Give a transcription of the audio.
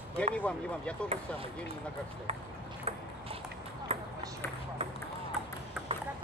Я не вам, не вам, я тоже самое, еле на ногах стою.